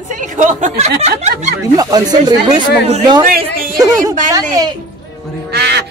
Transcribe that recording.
Di mo na cancel, reverse magud na. Reverse kay iyang balik. Ah,